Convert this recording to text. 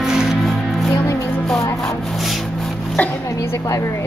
The only musical I have in my music library.